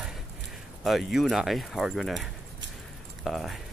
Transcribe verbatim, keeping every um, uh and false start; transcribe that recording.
Uh, you and I are gonna uh,